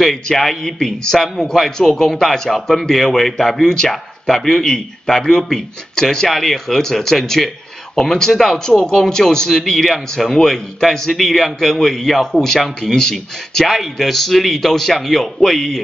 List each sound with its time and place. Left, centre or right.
0.0 s speech: centre